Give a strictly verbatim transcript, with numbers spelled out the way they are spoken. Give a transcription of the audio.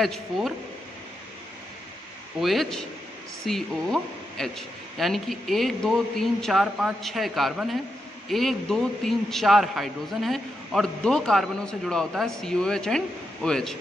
H four O H C O H, यानी कि एक दो तीन चार पाँच छः कार्बन है, एक दो तीन चार हाइड्रोजन है और दो कार्बनों से जुड़ा होता है C O H and O H।